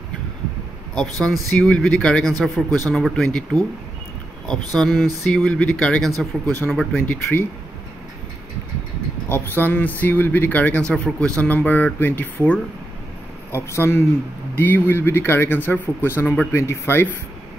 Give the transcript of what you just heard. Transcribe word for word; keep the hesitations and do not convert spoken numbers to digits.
Option C will be the correct answer for question number twenty two. Option C will be the correct answer for question number twenty three. Option C will be the correct answer for question number twenty four. Option D will be the correct answer for question number twenty five.